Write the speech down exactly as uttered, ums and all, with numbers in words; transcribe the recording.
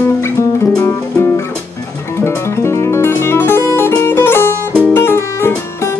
(no speech)